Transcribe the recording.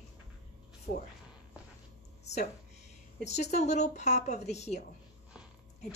4. So it's just a little pop of the heel. It